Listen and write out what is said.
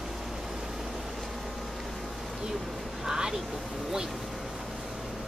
You potty boy.